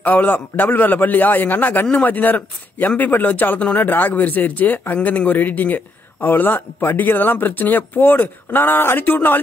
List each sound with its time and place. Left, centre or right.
0.0 s a man's voice: left